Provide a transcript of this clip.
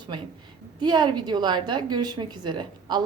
Unutmayın. Diğer videolarda görüşmek üzere.